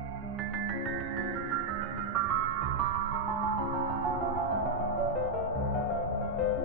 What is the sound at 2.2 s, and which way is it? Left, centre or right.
Music, right.